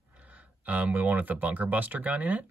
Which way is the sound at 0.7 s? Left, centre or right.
Right.